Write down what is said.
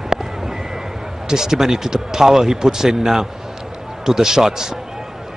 Testimony to the power he puts in to the shots.